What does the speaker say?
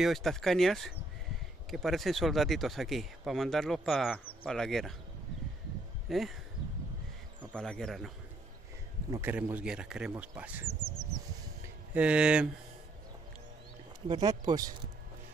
Estas cañas que parecen soldaditos aquí, para mandarlos para la guerra. ¿Eh? No, para la guerra no. No queremos guerra, queremos paz. ¿Verdad? Pues.